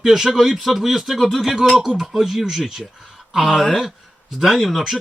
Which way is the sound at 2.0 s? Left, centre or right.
Centre.